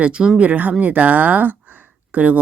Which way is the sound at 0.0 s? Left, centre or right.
Right.